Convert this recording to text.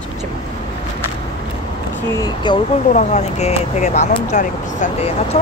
싶지만. 이게 얼굴 돌아가는 게 되게 10,000원짜리가 비싼데 4,000원.